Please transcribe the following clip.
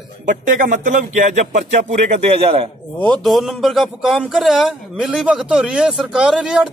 बट्टे का मतलब क्या है जब पर्चा पूरे का दिया जा रहा है? वो 2 नंबर का काम कर रहा है, मिली भगत हो रही है सरकार।